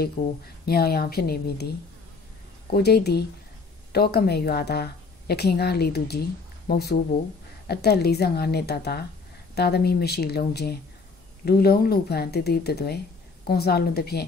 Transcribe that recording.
ကို မြင်ယောင်ဖြစ်နေမိသည်။ကိုကျိတ်သည် တောကမယ်ရွာသား ယခင်ကလေသူကြီး မုဆိုးဖို အသက်45နှစ်သာသာ သားသမီးမရှိလုံးချင်း လူလုံးလူဖန်သေးသေးသွယ်သွယ် ကွမ်းစားလွန်းသဖြင့်။